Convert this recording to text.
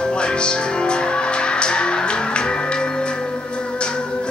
Place.